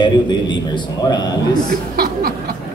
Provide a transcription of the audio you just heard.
De Limerson Morales.